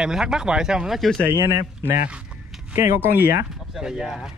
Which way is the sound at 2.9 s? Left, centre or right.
Right.